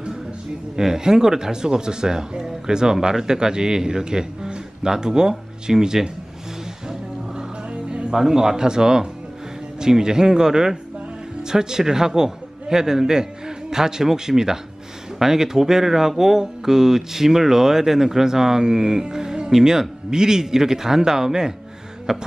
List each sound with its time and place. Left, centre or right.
0.7 s speech: centre
6.9 s music: centre
8.1 s a man's voice: centre